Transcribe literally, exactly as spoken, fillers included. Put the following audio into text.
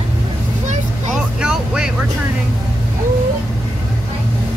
Oh, no, wait, we're turning.